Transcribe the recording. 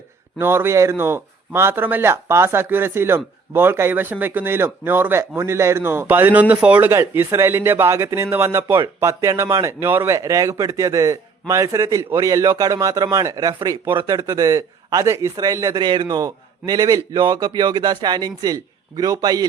Norway ആയിരുന്നു. മാത്രമല്ല, pass അക്യൂറസിയിലും ball കൈവശം വെക്കുന്നതിലും നോർവേ മുന്നിലായിരുന്നു. 11 ഫൗളുകൾ ഇസ്രായേലിന്റെ ഭാഗത്ത് നിന്ന് വന്നപ്പോൾ 10 എണ്ണമാണ് നോർവേ രേഖപ്പെടുത്തിയത്. മത്സരത്തിൽ ഒരു യെല്ലോ കാർഡ് മാത്രമാണ് റഫറി പുറത്തെടുത്തത്. അത് ഇസ്രായേലിനെതിരെയായിരുന്നു. നിലവിൽ ലോകകപ്പ് യോഗ്യതാ സ്റ്റാൻഡിങ്സിൽ ഗ്രൂപ്പ് ഐയിൽ.